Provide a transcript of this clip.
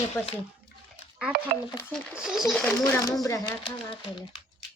પછી. આ ખાઈને પછી. ઈ તો મોરા મમરા હે, આ ખાવા, આ ખાઈ લે.